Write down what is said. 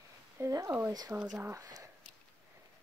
It always falls off.